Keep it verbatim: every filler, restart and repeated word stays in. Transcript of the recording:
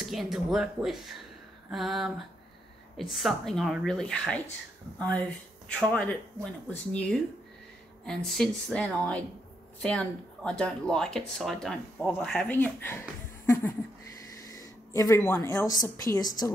Again to work with. Um, it's something I really hate. I've tried it when it was new, and since then I found I don't like it, so I don't bother having it. Everyone else appears to